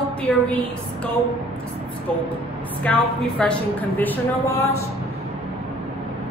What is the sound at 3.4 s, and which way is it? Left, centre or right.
Speech, centre.